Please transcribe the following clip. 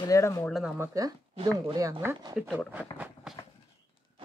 ഇലയുടെ മുകളിൽ നമുക്ക് ഇതും കൂടി അങ്ങ് ഇട്ട് കൊടുക്കാം.